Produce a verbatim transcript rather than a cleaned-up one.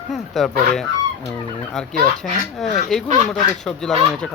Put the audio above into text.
হ্যাঁ, তারপরে আর কি আছে, এইগুলো মোটামুটি সবজি লাগানো হয়েছে।